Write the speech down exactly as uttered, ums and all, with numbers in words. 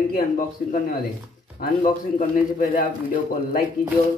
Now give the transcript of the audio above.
की अनबॉक्सिंग करने वाले हैं। अनबॉक्सिंग करने से पहले आप वीडियो को लाइक कीजिए और।